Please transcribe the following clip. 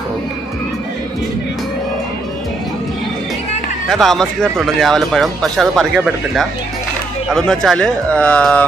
ഞാൻ താമസിക്കുന്നിടത്തുണ്ട് ഞാവലപ്പഴം, പക്ഷെ അത് പറിക്കാൻ പറ്റത്തില്ല. അതെന്ന് വെച്ചാൽ.